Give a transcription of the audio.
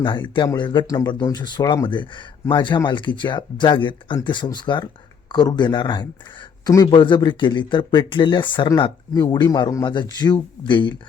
नाही. त्यामुळे गट नंबर 216मध्ये माझ्या मालकीच्या जागेत अंत्यसंस्कार करू देणार नाही. तुम्ही बळजबरी केली तर पेटलेल्या सरणात मी उडी मारून माझा जीव देईल.